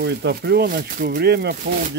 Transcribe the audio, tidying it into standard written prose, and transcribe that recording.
Какую-то пленочку, время.